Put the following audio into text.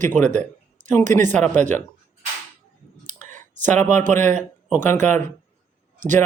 করে দেয় এবং তিনি ছাড়া পেয়ে যান। ছাড়া পাওয়ার পরে ওখানকার জেলা।